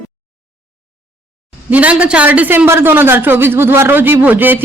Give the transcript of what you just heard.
दिनांक 4 डिसेंबर 2024 बुधवार रोजी भोजे.